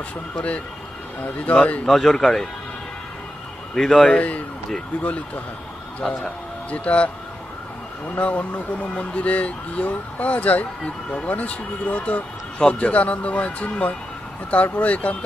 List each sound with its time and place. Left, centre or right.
1.5 s speech: left
1.9 s speech: centre
3.7 s speech: centre
4.2 s speech: left
6.0 s speech: centre
6.7 s speech: left
8.1 s speech: left